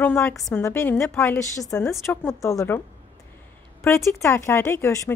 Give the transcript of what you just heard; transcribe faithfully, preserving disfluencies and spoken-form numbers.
Yorumlar kısmında benimle paylaşırsanız çok mutlu olurum. Pratik tariflerde görüşmek